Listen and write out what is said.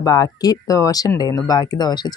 ബാക്കി ദോശ ഉണ്ടായിരുന്നു. ബാക്കി ദോശ.